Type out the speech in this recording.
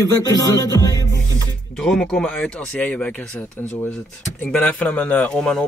Dromen komen uit als jij je wekker zet. En zo is het. Ik ben even naar mijn oma en opa.